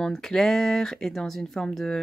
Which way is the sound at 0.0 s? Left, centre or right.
Centre.